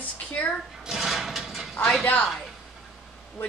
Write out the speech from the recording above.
Cure, I die.